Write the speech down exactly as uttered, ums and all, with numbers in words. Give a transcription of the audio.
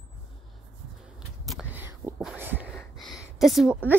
This is this.